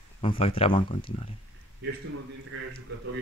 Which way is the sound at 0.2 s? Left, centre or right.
Centre.